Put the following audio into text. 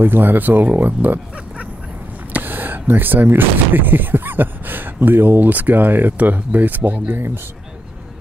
Glad it's over with, but next time you see the oldest guy at the baseball games.